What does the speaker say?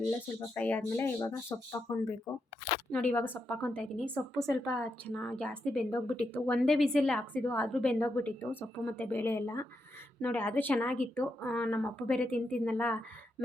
ಎಲ್ಲ ಸ್ವಲ್ಪ ಫ್ರೈ ಆದಮೇಲೆ ಇವಾಗ ಸೊಪ್ಪು ಹಾಕ್ಕೊಳ್ಬೇಕು. ನೋಡಿ, ಇವಾಗ ಸೊಪ್ಪು ಹಾಕ್ಕೊತಾ ಇದ್ದೀನಿ. ಸೊಪ್ಪು ಸ್ವಲ್ಪ ಚೆನ್ನಾಗಿ ಜಾಸ್ತಿ ಬೆಂದೋಗ್ಬಿಟ್ಟಿತ್ತು. ಒಂದೇ ವಿಸಿಲ್ ಹಾಕ್ಸಿದ್ದು, ಆದರೂ ಬೆಂದೋಗ್ಬಿಟ್ಟಿತ್ತು ಸೊಪ್ಪು ಮತ್ತು ಬೇಳೆ ಎಲ್ಲ. ನೋಡಿ, ಆದರೂ ಚೆನ್ನಾಗಿತ್ತು. ನಮ್ಮ ಅಪ್ಪು ಬೇರೆ ತಿಂತಿದ್ನಲ್ಲ.